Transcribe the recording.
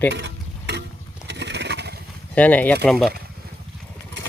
છે ને, એક નંબર.